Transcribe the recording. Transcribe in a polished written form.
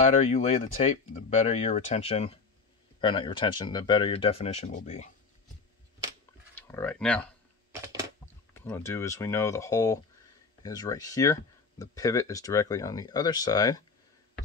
Flatter you lay the tape, the better your retention, or not your retention, the better your definition will be. All right, now, what I'll do is we know the hole is right here. The pivot is directly on the other side.